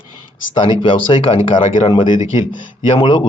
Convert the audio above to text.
स्थानिक व्यावसायिक आणि कारागिरांमध्ये देखील यामुळे.